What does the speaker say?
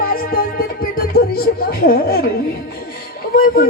মাস 10 দিন পেটত ধরি সোনা। হ্যাঁ রে। মুই মোর